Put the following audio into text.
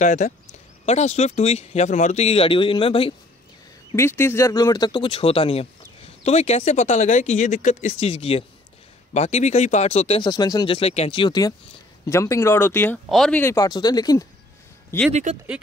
शिकायत है। बट हाँ, स्विफ्ट हुई या फिर मारुति की गाड़ी हुई, इनमें भाई 20-30 हज़ार किलोमीटर तक तो कुछ होता नहीं है। तो भाई कैसे पता लगाए कि ये दिक्कत इस चीज़ की है? बाकी भी कई पार्ट्स होते हैं, सस्पेंशन जैसे लाइक कैंची होती है, जंपिंग रॉड होती है, और भी कई पार्ट्स होते हैं, लेकिन ये दिक्कत एक